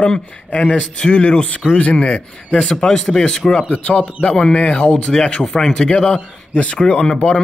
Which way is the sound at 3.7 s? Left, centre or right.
Left.